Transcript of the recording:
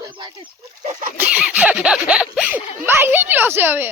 બહાર નીકળ્યો છે હવે.